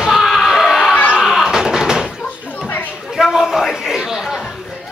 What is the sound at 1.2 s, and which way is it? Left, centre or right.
Music, centre.